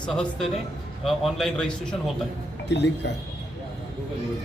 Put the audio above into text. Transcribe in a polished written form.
सहजतेने online registration होत आहे. ती लिंक काय?